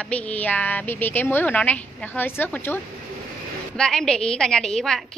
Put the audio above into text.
Bị cái mũi của nó này là hơi xước một chút. Và em để ý, cả nhà để ý không ạ?